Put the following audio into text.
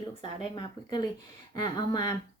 ลูกสาวได้มาก็เลยเอามา